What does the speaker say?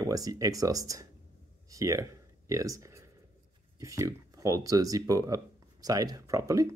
Where the exhaust here is, if you hold the Zyppah upside properly.